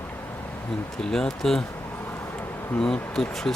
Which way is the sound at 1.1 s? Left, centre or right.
Centre.